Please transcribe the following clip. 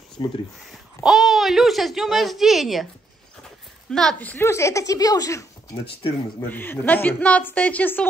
Смотри. О, Люся, с днем рождения! Надпись, Люся, это тебе уже. На 14, на 15 число.